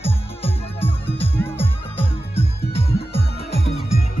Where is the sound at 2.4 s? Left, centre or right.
Centre.